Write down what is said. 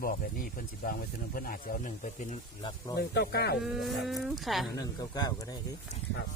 บอกแบบนี้เพิ่นสิบางไว้ตัวนึงเพิ่นอาจจะเอาหนึ่งไปเป็นหลักร้อย 199 อืมค่ะ 199ก็ได้ดิ ครับ